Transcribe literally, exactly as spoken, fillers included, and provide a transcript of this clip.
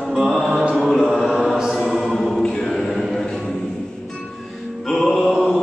Matula sukienki. Bo